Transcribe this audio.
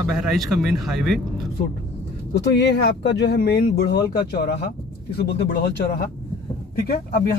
बहराइच का main highway. दोस्तों ये है आपका जो है मेन बुढ़ौल का चौराहा, जिसको बोलते हैं बुढ़ौल चौराहा, ठीक है। अब यहाँ।